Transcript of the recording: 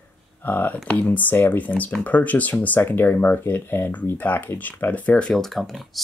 They even say everything's been purchased from the secondary market and repackaged by the Fairfield Company.